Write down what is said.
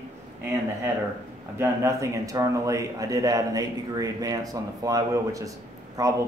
and the header. I've done nothing internally. I did add an 8-degree advance on the flywheel, which is probably